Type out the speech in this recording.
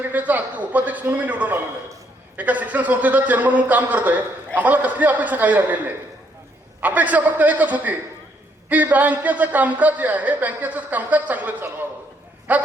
संघटनेचा उपाध्यक्ष म्हणून मी निवडून आलेलो आहे. एका शिक्षण संस्थेचा चेअरमन म्हणून काम करतोय. आम्हाला कसली अपेक्षा काही राहिलेली नाही. अपेक्षा फक्त एकच होती की बँकेचं कामकाज जे आहे, बँकेचं कामकाज चांगलं चालवावं. ह्या.